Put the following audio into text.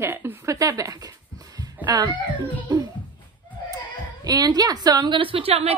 Put that back. And yeah, so I'm gonna switch out my